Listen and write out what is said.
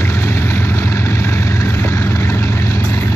(no speech)